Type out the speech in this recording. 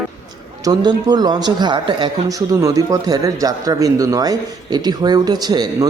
চন্দনপুর লঞ্চঘাট এখন শুধু নদীপথের যাত্রাবিন্দু নয়, এটি হয়ে উঠেছে।